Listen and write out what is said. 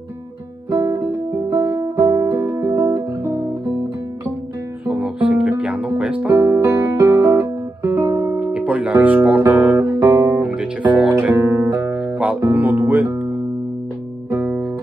Sono sempre piano questa e poi la risporto invece forte qua 1 2.